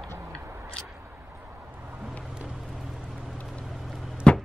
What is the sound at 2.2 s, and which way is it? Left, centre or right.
Vehicle, centre.